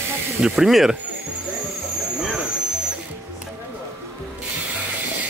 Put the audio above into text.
De primeira. Primeira?